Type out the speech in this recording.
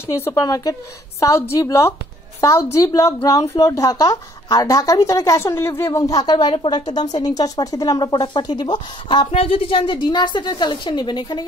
New super market, South G block, ground floor, Dhaka. আর ঢাকার ভিতরে cash on delivery এবং ঢাকার বাইরে প্রোডাক্টের দাম সেন্ডিং চার্জ পাঠিয়ে দিলে আমরা প্রোডাক্ট পাঠিয়ে দিব। আর আপনারা যদি চান যে ডিনার সেটের কালেকশন নেবেন, এখানে।